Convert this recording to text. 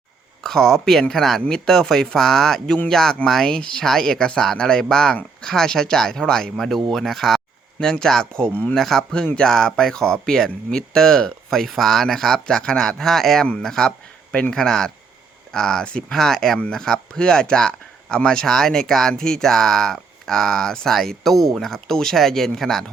ขอเปลี่ยนขนาดมิเตอร์ไฟฟ้ายุ่งยากไหม ใช้เอกสารอะไรบ้าง ค่าใช้จ่ายเท่าไหร่มาดูนะครับ เนื่องจากผมนะครับเพิ่งจะไปขอเปลี่ยนมิเตอร์ไฟฟ้านะครับ จากขนาด 5 แอมป์นะครับ เป็นขนาด 15 แอมป์นะครับ เพื่อจะเอามาใช้ในการที่จะ ใส่ตู้นะครับ ตู้แช่เย็นขนาด